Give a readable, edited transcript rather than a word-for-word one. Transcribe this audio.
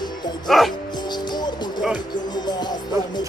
Ești mult, mult prea mic în lumea asta.